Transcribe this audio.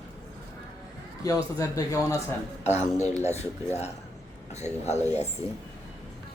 কি অবস্থা জাহিদ ভাই, কেমন আছেন? আলহামদুলিল্লাহ, শুক্রিয়া, আশা করি ভালোই আছি।